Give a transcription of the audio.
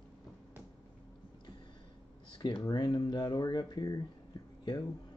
Let's get random.org up here. There we go.